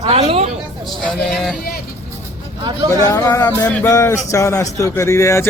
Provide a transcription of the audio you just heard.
અને બધા અમારા મેમ્બર્સ ચા નાસ્તો કરી રહ્યા છે.